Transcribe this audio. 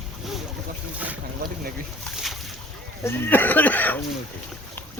সাংবাদিক নাকি?